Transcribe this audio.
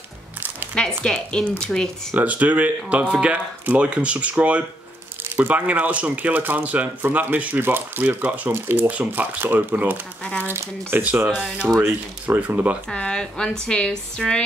Let's get into it. Let's do it. Don't forget, like and subscribe. We're banging out some killer content. From that mystery box, we have got some awesome packs to open up. I bet I opened It's three from the back. So, 1, 2, 3.